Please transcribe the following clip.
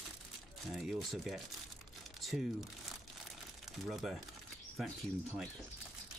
You also get two rubber vacuum pipe.